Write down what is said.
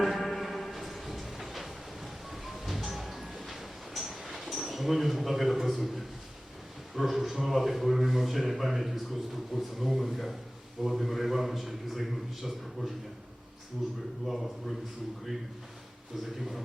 Шановні депутати та присутні, прошу вшанувати хвилиною мовчання пам'ять військовослужбовця Науменка Володимира Івановича, який загинув під час проходження служби в лавах Збройних сил України та з яким